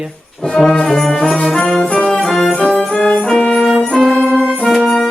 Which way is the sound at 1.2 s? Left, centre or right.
Centre.